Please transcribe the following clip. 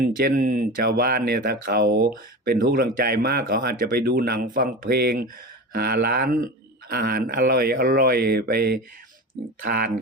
เช่นชาวบ้านเนี่ยถ้าเขาเป็นทุกข์ทางใจมากเขาอาจจะไปดูหนังฟังเพลง หาร้านอาหารอร่อยอร่อยไป ทาน